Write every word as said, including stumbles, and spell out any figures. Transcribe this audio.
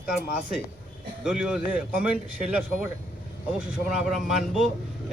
কাম আছে, দলীয় যে কমেন্ট সেগুলো সব অবশ্যই সব আমরা মানবো।